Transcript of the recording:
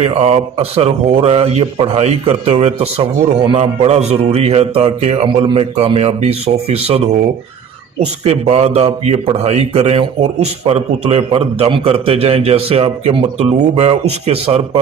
आप असर हो रहा है, ये पढ़ाई करते हुए तसव्वुर होना बड़ा ज़रूरी है ताकि अमल में कामयाबी 100% हो। उसके बाद आप ये पढ़ाई करें और उस पर पुतले पर दम करते जाएं, जैसे आपके मतलूब है उसके सर पर।